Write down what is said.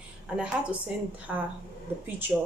And I had to send her the picture.